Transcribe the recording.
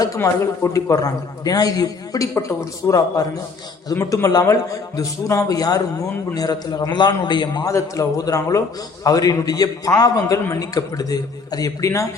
மலக்குமார்கள் போட்டி போடுறாங்க. அப்படின்னா இது எப்படிப்பட்ட ஒரு சூறா பாருங்க. அது மட்டும் இல்லாமல் இந்த சூறாவை யார் நோன்பு நேரத்தில் ரமலானுடைய மாதத்துல ஓதுறாங்களோ அவரினுடைய பாவங்கள் மன்னிக்கப்படுது. அது எப்படின்னா,